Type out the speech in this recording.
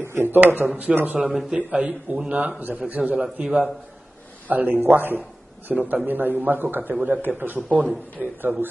En toda traducción no solamente hay una reflexión relativa al lenguaje, sino también hay un marco categorial que presupone traducir.